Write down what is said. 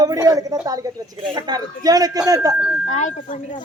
எனக்கு தான் தாலி கட்டி வச்சுக்கிறாரு. எனக்கு தான்.